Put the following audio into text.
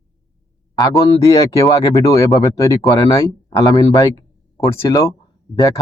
আগুন দিয়ে কেউ আগে ভিডিও এভাবে তৈরি করে নাই, আলামিন ভাই করছিল। দেখা।